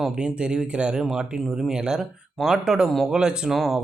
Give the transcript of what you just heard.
அப்படின்னு தெரிவிக்கிறாரு மாட்டின் உரிமையாளர். மாட்டோட முகலட்சணம்.